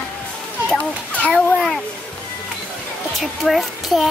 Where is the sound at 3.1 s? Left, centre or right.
Centre.